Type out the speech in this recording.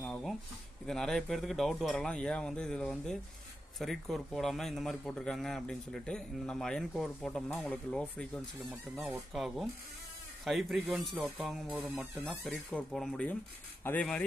ஆகும். இது நிறைய பேர்த்துக்கு டவுட் வரலாம், ஏன் வந்து இதில் வந்து ஃபெரிட் கோர் போடாமல் இந்த மாதிரி போட்டிருக்காங்க அப்படின்னு சொல்லிட்டு. இந்த நம்ம அயன் கோர் போட்டோம்னா உங்களுக்கு லோ ஃப்ரீக்வன்சியில் மட்டும்தான் ஒர்க் ஆகும். ஹை ஃப்ரீக்வன்சியில் ஒர்க் ஆகும்போது மட்டும்தான் ஃபெரிட் கோர் போட முடியும். அதே மாதிரி.